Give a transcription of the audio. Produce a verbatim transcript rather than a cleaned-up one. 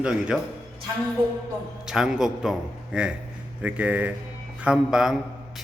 동이죠? 장곡동. 장곡동. 예. 이렇게 한방.